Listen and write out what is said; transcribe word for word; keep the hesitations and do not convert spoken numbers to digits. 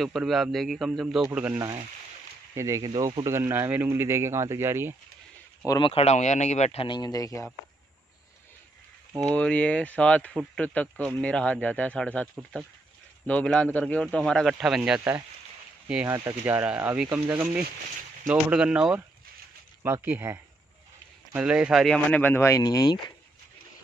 ऊपर भी आप देखिए कम से कम दो फुट गन्ना है। ये देखिए दो फुट गन्ना है, मेरी उंगली देखिए कहाँ तक जा रही है, और मैं खड़ा हूँ यार, नहीं कि बैठा नहीं हूँ। देखिए आप, और ये सात फुट तक मेरा हाथ जाता है, साढ़े सात फुट तक, दो बिलांद करके, और तो हमारा गट्ठा बन जाता है। ये यहाँ तक जा रहा है। अभी कम से कम भी दो फुट गन्ना और बाकी है, मतलब ये सारी हमने बंधवाई नहीं है ईख।